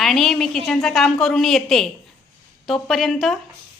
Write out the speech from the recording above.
आणि मी किचनचं काम करून येते तोपर्यंत.